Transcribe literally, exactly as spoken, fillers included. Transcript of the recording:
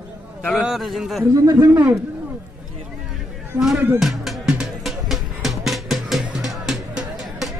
चलो। राजेंद्र। राजेंद्र सिंह मोड़। तैयार हो जाओ।